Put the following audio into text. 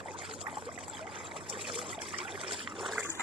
(no speech)